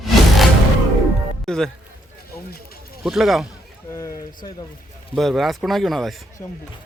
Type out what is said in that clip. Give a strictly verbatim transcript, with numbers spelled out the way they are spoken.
तुझं कुठलं गाव? बरं बरं, आज कोणा घेऊन आलास? शंभू.